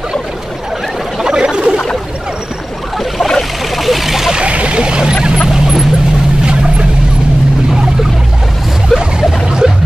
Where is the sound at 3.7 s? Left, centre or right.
Centre.